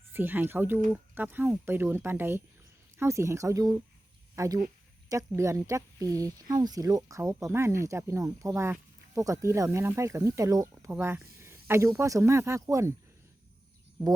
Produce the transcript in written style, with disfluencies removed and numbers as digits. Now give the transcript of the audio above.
สิให้เขาอยู่กับเฮาไปโดนปานใด เฮาสิให้เขาอยู่ อายุจักเดือนจักปีเฮาสิโละเขาประมาณนี้จ้าพี่น้องเพราะว่าปกติแล้วแม่ลำไพก็มีแต่โละเพราะว่า อายุพอสมมาพาควร